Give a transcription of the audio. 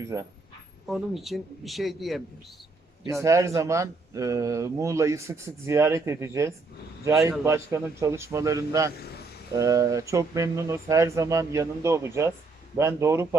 Güzel. Onun için bir şey diyemiyoruz. Biz her zaman Muğla'yı sık sık ziyaret edeceğiz. Cahit İnşallah. Başkan'ın çalışmalarından çok memnunuz. Her zaman yanında olacağız. Ben Doğru.